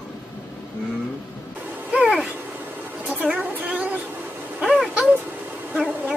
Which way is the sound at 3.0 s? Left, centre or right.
Right.